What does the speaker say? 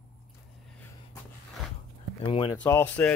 And when it's all said